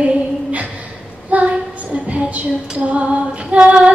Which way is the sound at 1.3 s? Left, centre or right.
Right.